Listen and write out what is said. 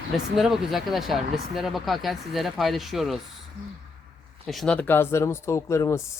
Resimlere bakıyoruz arkadaşlar. Resimlere bakarken sizlere paylaşıyoruz. Şunlar da gazlarımız, tavuklarımız.